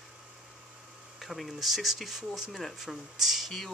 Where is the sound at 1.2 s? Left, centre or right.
Centre.